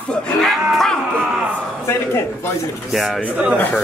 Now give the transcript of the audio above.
Say it again. Yeah.